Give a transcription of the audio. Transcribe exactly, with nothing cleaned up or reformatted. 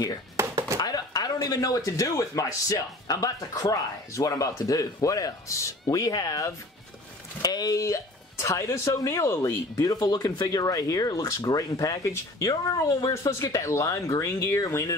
Here. I don't, I don't even know what to do with myself. I'm about to cry is what I'm about to do. What else? We have a Titus O'Neil Elite. Beautiful looking figure right here. It looks great in package. You remember when we were supposed to get that lime green gear and we ended